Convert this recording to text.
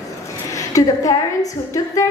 To the parents who took their